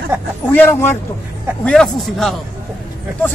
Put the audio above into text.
Hubiera muerto, hubiera fusilado. Entonces,